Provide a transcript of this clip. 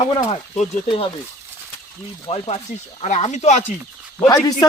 যাবো না ভাই। তোর যেতেই হবে, তুই ভয় পাচ্ছিস, আর আমি তো আছি। ভাই। বলছি।